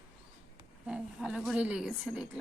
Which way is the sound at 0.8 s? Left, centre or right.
Centre.